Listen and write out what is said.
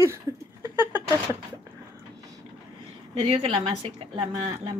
Le digo que la